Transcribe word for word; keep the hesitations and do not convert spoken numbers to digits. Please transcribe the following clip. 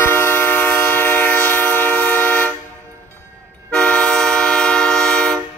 (no speech)